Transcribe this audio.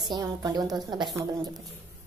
Same 21,000 best mobile అని చెప్పొచ్చు.